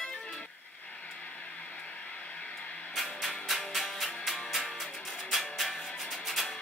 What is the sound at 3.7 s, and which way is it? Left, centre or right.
Music, centre.